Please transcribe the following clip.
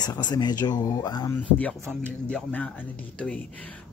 Kasi medyo hindi ako familiar, hindi ako maano dito eh.